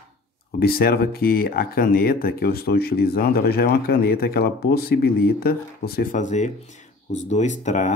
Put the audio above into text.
Observa que a caneta que eu estou utilizando, ela já é uma caneta que ela possibilita você fazer os dois traços.